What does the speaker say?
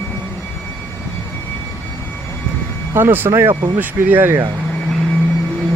Anısına yapılmış bir yer yani.